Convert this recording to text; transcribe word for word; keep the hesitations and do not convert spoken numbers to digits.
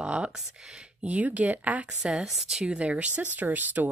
Box, you get access to their sister store.